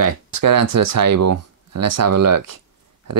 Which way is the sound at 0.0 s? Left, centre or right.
Right.